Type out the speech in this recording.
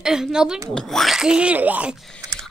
No.